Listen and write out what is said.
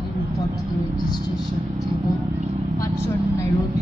Report to the registration table. Patron Nairobi.